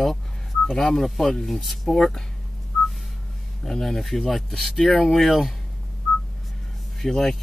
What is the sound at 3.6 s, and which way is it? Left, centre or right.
Speech, centre.